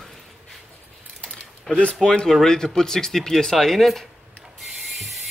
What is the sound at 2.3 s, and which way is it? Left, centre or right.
Speech, centre.